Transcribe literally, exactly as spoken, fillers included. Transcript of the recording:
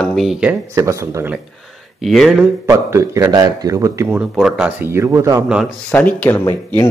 ஆன்மீக சிவசொந்தங்களே, ஏழு பத்து இரண்டாயிரத்தி இருபத்தி மூணு புரட்டாசி இருபதாம் நாள் சனிக்கிழமை.